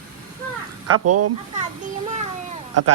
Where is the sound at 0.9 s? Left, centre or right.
Right.